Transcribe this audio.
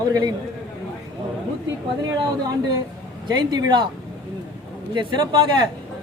அவர்களின் 117வது ஆண்டு ஜெயந்தி விழா இங்கே சிறப்பாக.